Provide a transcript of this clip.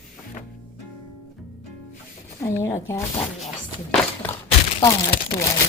อันนี้เราแค่ใส่รอสเฉยๆกล่องอะสวย